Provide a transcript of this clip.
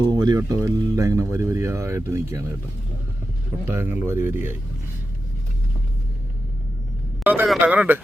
വലിയ ഒട്ടകം എല്ലാം ഇങ്ങനെ വരി വരിയായിട്ട് നിൽക്കുകയാണ് കേട്ടോ. ഒട്ടകങ്ങൾ വരി വരിയായി. കണ്ടോ, അങ്ങനെയുണ്ട്.